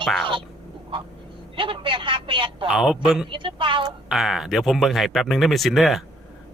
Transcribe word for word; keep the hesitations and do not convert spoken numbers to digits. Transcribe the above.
เปล่า นี่เป็นแปดห้าแปด เอาเบิ้ง ผิดหรือเปล่า อ่า เดี๋ยวผมเบิ้งให้แป๊บหนึ่งได้ไหมสินเด้อ